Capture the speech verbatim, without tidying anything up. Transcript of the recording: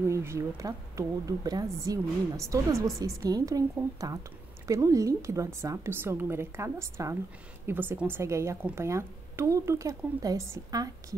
O envio é para todo o Brasil, meninas. Todas vocês que entram em contato pelo link do WhatsApp, o seu número é cadastrado e você consegue aí acompanhar tudo o que acontece aqui.